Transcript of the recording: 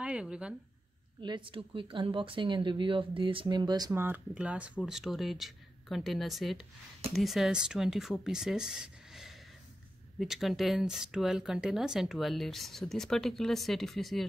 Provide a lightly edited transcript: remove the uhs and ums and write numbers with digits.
Hi everyone, let's do quick unboxing and review of this Member's Mark glass food storage container set. This has 24 pieces, which contains 12 containers and 12 lids. So this particular set, if you see,